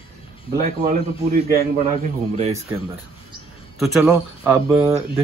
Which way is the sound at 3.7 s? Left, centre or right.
Centre.